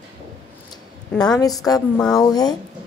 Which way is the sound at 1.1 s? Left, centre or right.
Centre.